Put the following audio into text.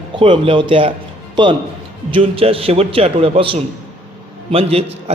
खोळंबल्या होत्या. पण जूनच्या शेवटच्या आठवड्यापासून म्हणजेच.